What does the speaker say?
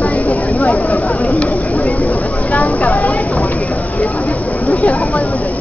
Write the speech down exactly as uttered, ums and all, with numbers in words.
知らんから。ほんまに無理。